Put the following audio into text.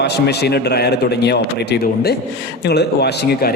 Washing machine, dryer തുടങ്ങിയ operate ചെയ്തുകൊണ്ട് നിങ്ങൾ വാഷിംഗ്.